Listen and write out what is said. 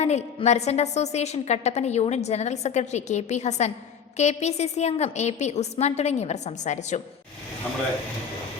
Anil, merchant association Kattappana unit general secretary KP Hasan, KPCC അംഗം AP Usman തുടങ്ങിയവർ സംസാരിച്ചു. നമ്മുടെ.